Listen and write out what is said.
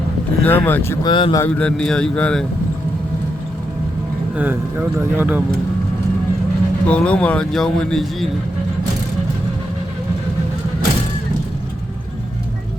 ဒီနားမှာဂျပန်လာပြီးလည်းနေရာယူထားတယ်။အဲရောက်တော့ရောက်တော့မယ်။အကုန်လုံးမှာညောင်ပင်နေရှိတယ်။